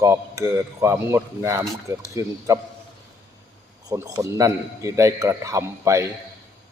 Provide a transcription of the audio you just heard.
ก่อเกิดความงดงามเกิดขึ้นกับคนคนนั้นตี้ได้กระทำไป